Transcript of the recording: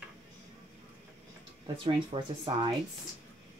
Let's reinforce the sides.